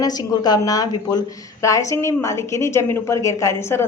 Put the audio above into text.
સિંગુર ગામના વિપુલ રાયસિંગની માલિકીની જમીન ઉપર ગેરકાયદેસર.